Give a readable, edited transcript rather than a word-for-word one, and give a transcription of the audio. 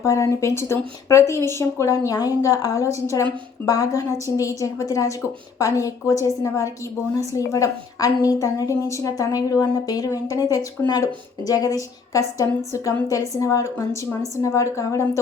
వ్యాపారాన్ని పెంచుతూ ప్రతి విషయం కూడా న్యాయంగా ఆలోచించడం బాగా నచ్చింది జగపతిరాజుకు. పని ఎక్కువ చేసిన వారికి బోనస్లు ఇవ్వడం అన్నీ తండ్రిని మించిన తనయుడు అన్న పేరు వెంటనే తెచ్చుకున్నాడు జగదీష్. కష్టం సుఖం తెలిసినవాడు, మంచి మనసున్నవాడు కావడంతో.